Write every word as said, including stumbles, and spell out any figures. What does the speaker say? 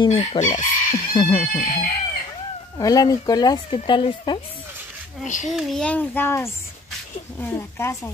Nicolás. Hola, Nicolás, ¿qué tal estás? Aquí bien, estamos en la casa.